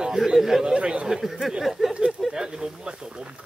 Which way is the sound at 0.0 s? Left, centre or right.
Centre.